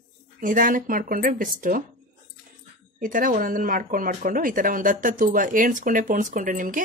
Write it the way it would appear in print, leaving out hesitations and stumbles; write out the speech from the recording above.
ನಿಧಾನಕ್ಕೆ ಮಾಡಿಕೊಂಡ್ರೆ ಬೆಸ್ಟು. ಈ ಥರ ಒಂದೊಂದನ್ನು ಮಾಡ್ಕೊಂಡು ಮಾಡ್ಕೊಂಡು ಈ ಥರ ಒಂದು 10 ಹೂವು ಎಣ್ಸ್ಕೊಂಡೆ ಪೋಣಿಸ್ಕೊಂಡ್ರೆ ನಿಮಗೆ.